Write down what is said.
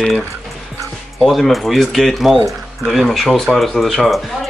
Одиме во Eastgate Mall да видиме што уствари се дешава.